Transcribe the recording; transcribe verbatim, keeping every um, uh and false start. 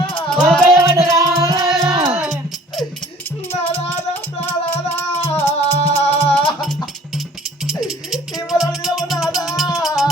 నాదా, ప్రాణాదా. ఇవ్వలని నాదా.